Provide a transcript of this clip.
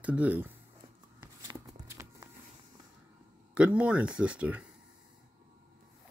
To do. Good morning, sister.